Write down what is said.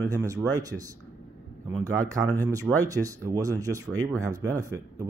Him as righteous. And when God counted him as righteous, it wasn't just for Abraham's benefit. It